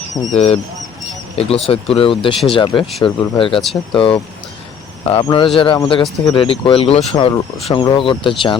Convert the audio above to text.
যে এগুলো সৈয়দপুরের উদ্দেশ্যে যাবে শরীফুল ভাইয়ের কাছে। তো আপনারা যারা আমাদের কাছ থেকে রেডি কোয়েলগুলো সংগ্রহ করতে চান,